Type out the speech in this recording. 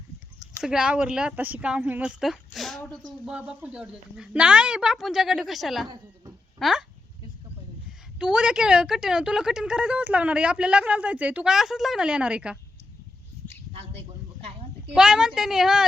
सगळं आवरलं, आताशी काम हे मस्त. मला वाटतं तू बापूंच्या वाट जायचं. नाही, बापूंच्या गाडी कशाला? हा, तू उद्या कठीण, तुला कठीण करायला जावंच लागणार आहे. आपल्या लग्नाला जायचंय. तू काय असंच लग्नाला येणार आहे का? चालतंय कोण काय म्हणते? काय म्हणते नी? हा.